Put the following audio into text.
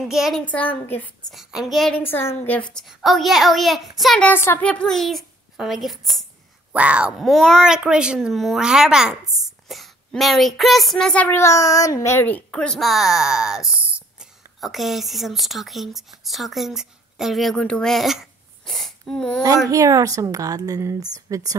I'm getting some gifts. I'm getting some gifts. Oh yeah, oh yeah. Santa, stop here, please. For my gifts. Wow, more decorations, more hairbands. Merry Christmas, everyone. Merry Christmas. Okay, I see some stockings. Stockings that we are going to wear. More. And here are some garlands with some